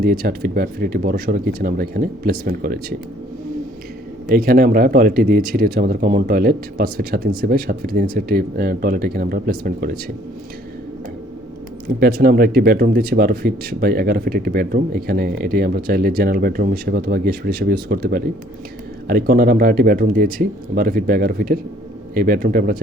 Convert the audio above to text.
দিয়েছি 8 feet by 8 fit একটি বড় সড়ো কিচেন আমরা এখানে প্লেসমেন্ট করেছি। এইখানে আমরা টয়লেটটি দিয়েছি, এটি হচ্ছে আমাদের common toilet, 5 fit 7 inch by 7 fit 3 ইঞ্চি একটি টয়লেট এখানে আমরা প্লেসমেন্ট করেছি। পেছনে আমরা একটি বেডরুম দিচ্ছি, 12 feet by 11 fit একটি বেডরুম। এখানে এটি আমরা চাইলে জেনারেল বেডরুম হিসেবে অথবা গেস্ট বেড হিসেবে ইউজ করতে পারি। আর এই কর্নার আমরা একটি বেডরুম দিয়েছি 12 ফিট বাই 11 ফিটের। এই বেডরুমটা আমরা